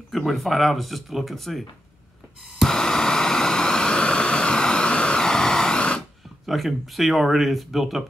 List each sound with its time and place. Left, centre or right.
0.1 s speech: centre
2.6 s a sound: centre
6.4 s speech: centre